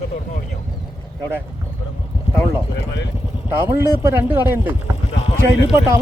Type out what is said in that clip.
എവിടെ? ടൗണിലോ? ടൗണിൽ ഇപ്പോൾ രണ്ട് കടയുണ്ട്. പക്ഷേ ഇനിയിപ്പോൾ.